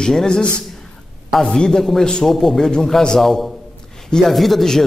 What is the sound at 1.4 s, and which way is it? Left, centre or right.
Speech, left.